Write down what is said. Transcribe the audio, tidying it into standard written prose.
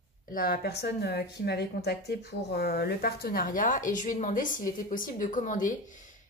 La personne qui m'avait contactée pour le partenariat et je lui ai demandé s'il était possible de commander.